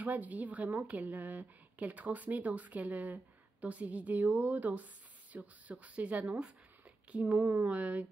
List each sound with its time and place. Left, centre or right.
0.0 s a woman's voice: right
7.3 s speech: right
7.7 s a woman's voice: centre